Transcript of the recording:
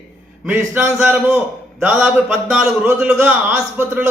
మీ ఇష్టానుసారము దాదాపు 14 రోజులుగా ఆసుపత్రులకు.